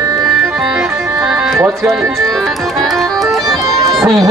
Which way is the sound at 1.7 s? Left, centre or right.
Right.